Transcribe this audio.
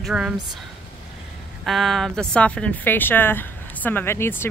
Bedrooms. The soffit and fascia, some of it needs to